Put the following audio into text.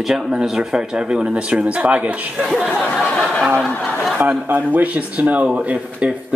The gentleman has referred to everyone in this room as baggage, and wishes to know if